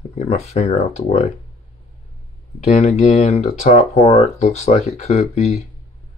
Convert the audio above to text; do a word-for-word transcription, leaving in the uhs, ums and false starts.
Get my finger out the way. Then again, the top part looks like it could be.